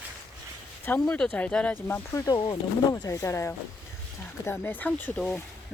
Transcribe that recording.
작물도 잘 자라지만 풀도 너무너무 잘 자라요. 자, 그 다음에 상추도.